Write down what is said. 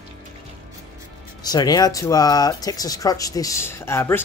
So now to Texas crutch this brisket.